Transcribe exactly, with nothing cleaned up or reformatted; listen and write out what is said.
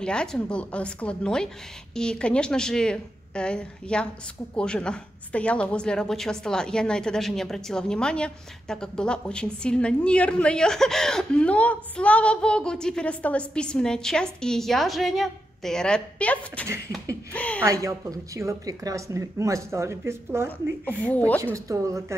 Он был э, складной, и, конечно же, э, я скукожена стояла возле рабочего стола. Я на это даже не обратила внимания, так как была очень сильно нервная. Но, слава богу, теперь осталась письменная часть, и я, Женя, терапевт. А я получила прекрасный массаж бесплатный. Вот. Почувствовала.